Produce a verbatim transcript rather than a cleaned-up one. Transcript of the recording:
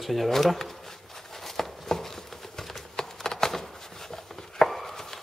Enseñar ahora.